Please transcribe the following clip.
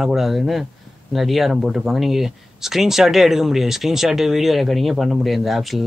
பண்ணக்கூடாதுன்னு இந்த டிஆர்எம் போட்டிருப்பாங்க. நீங்கள் ஸ்க்ரீன்ஷாட்டே எடுக்க முடியாது, ஸ்க்ரீன்ஷாட்டு வீடியோ ரெக்கார்டிங்கே பண்ண முடியாது இந்த ஆப்ஸில்.